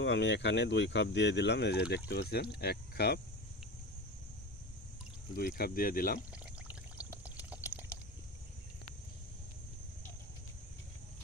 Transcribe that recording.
আমি এখানে 2 কাপ দিয়ে দিলাম, এই যে দেখতে পাচ্ছেন 1 কাপ 2 কাপ দিয়ে দিলাম।